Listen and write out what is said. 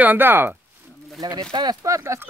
Andaba. La gritada es.